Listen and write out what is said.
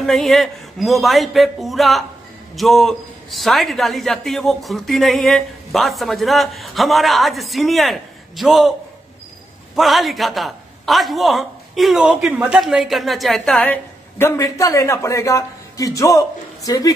नहीं है। मोबाइल पे पूरा जो साइट डाली जाती है वो खुलती नहीं है। बात समझना, हमारा आज सीनियर जो पढ़ा लिखा था आज वो इन लोगों की मदद नहीं करना चाहता है। गंभीरता लेना पड़ेगा कि जो सेबी।